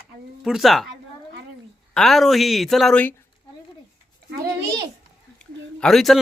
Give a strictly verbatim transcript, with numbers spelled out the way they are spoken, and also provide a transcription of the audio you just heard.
पुढचा आरोही. चल आरोही, आरोही चल.